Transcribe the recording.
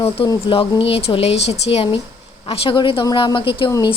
নতুন ভ্লগ নিয়ে চলে এসেছি আমি। আশা করি তোমরা আমাকে কেউ মিস